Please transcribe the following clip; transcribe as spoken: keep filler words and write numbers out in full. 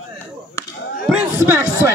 Prince Maxwell.